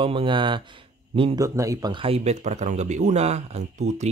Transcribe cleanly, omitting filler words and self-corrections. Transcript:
Ang mga nindot na ipang high bet para karong gabi una, ang 2, 3.